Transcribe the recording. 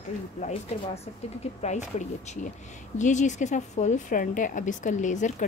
Utilise करवा सकते हो क्योंकि प्राइस बड़ी अच्छी है। ये जी इसके साथ फुल फ्रंट है। अब इसका लेज़र।